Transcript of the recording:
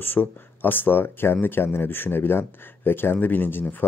Asla kendi kendine düşünebilen ve kendi bilincinin.